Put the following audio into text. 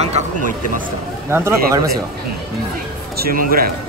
何カ国も行ってますから。なんとなくわかりますよ。うん。注文ぐらいは。